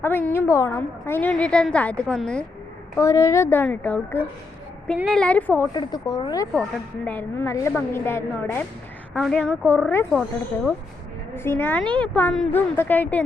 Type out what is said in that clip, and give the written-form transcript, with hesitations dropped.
അപ്പോൾ ഇനിയും പോകണം, അതിന് വേണ്ടിയിട്ടാണ് താഴത്തേക്ക് വന്ന് ഓരോരോ ഇതാണ് കേട്ടോ അവൾക്ക്. പിന്നെ എല്ലാവരും ഫോട്ടോ എടുത്ത്, കുറേ ഫോട്ടോ എടുത്തിട്ടുണ്ടായിരുന്നു. നല്ല ഭംഗിയുണ്ടായിരുന്നു അവിടെ. അതുകൊണ്ട് ഞങ്ങൾ കുറേ ഫോട്ടോ എടുത്തു. സിനാനി പന്തും ഇതൊക്കെ ആയിട്ട്.